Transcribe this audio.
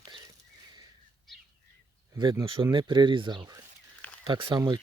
Видно, що не прирізав. Так само й